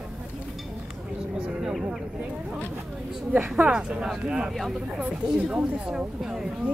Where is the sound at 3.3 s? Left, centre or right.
Centre.